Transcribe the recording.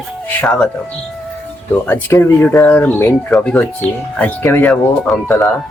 স্বাগতম। তো আজকের ভিডিওটার মেন টপিক হচ্ছে, আজকে আমি যাব আমতলা।